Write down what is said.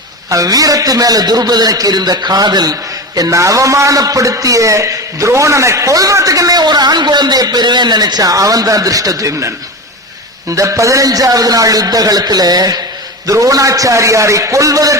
அவன் வீரத்து மேல துருபதனுக்கு இருந்த காதல், என்னை அவமானப்படுத்திய துரோணனை கொல்றதுக்குன்னே ஒரு ஆண் குழந்தையை பெறுவேன்னு நினைச்சான். அவன் தான் திருஷ்டத்யும்னன். இந்த 15வது நாள் யுத்த களத்துல துரோணாச்சாரியாரை கொல்வதற்கு